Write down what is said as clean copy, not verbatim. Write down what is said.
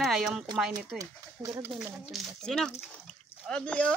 Ayaw mo kumain ito eh. Sino?